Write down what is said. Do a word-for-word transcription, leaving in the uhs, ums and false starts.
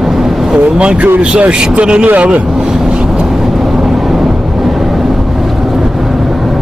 Orman köylüsü açlıktan ölüyor abi.